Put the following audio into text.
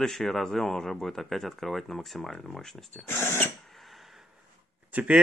Следующие разы он уже будет опять открывать на максимальной мощности. Теперь.